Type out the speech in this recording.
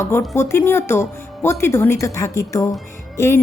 নগর প্রতিনিয়ত প্রতিধ্বনিত থাকিত। এই।